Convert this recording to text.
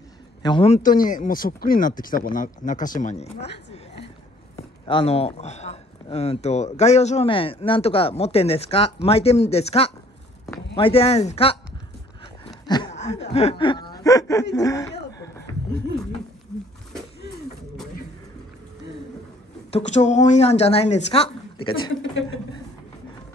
いや、本当にもうそっくりになってきた、中島に。マジで？外洋正面なんとか持ってんですか？巻いてんですか？巻いてないですか？特徴法違反じゃないんですか？って感じ。